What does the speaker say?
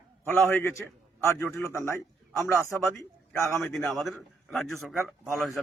খোলা হয়ে গেছে, আর জটিলতা নাই। আমরা আশাবাদী আগামী দিনে আমাদের রাজ্য সরকার ভালো হিসাবে।